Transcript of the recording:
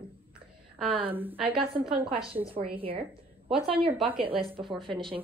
I've got some fun questions for you here. What's on your bucket list before finishing